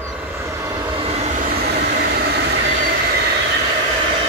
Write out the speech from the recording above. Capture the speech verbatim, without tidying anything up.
(no speech)